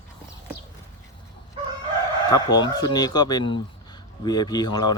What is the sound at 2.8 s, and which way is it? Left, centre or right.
Speech, centre.